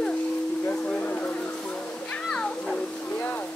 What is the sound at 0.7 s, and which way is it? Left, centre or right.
Music, centre.